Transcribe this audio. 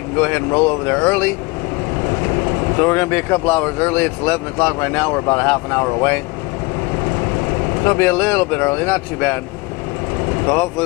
Go ahead and roll over there early. So we're going to be a couple hours early. It's 11 o'clock right now. We're about a half an hour away. So it'll be a little bit early, not too bad. So hopefully